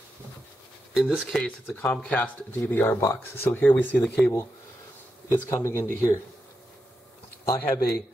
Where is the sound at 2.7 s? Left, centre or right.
Left.